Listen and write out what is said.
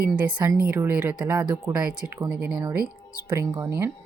ಹಿಂದೆ ಸಣ್ಣ ಈರುಳ್ಳಿ ಇರುತ್ತಲ್ಲ, ಅದು ಕೂಡ ಹೆಚ್ಚಿಟ್ಕೊಂಡಿದ್ದೀನಿ ನೋಡಿ, ಸ್ಪ್ರಿಂಗ್ ಆನಿಯನ್.